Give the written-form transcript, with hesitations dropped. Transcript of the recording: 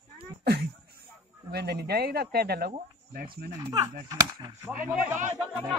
मैं नहीं जाएगा, कैदा लगो। बैट्समैन है, बैट्समैन।